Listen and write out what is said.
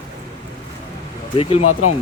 Vehicle మాత్రం.